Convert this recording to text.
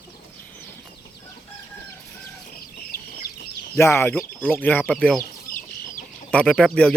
หญ้าลกอีกนะครับแป๊บเดียว ตัดไปแป๊บเดียว